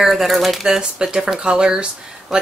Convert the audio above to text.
That are like this, but different colors.